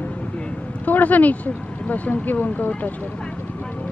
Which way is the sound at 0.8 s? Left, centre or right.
Left.